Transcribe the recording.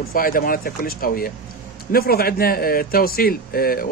والفائدة مالتها كلش قوية. نفرض عندنا توصيل.